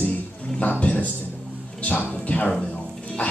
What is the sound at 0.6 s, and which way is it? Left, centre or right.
Speech, left.